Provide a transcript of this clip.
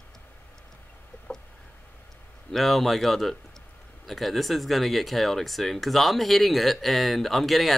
Oh my god. Okay, this is gonna get chaotic soon, because I'm hitting it and I'm getting at